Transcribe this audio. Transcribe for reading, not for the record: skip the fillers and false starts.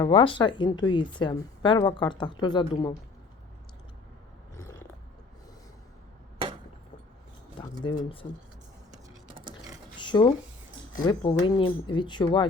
Ваша інтуїція. Перша карта. Хто задумав? Так, дивимося. Що ви повинні відчувати?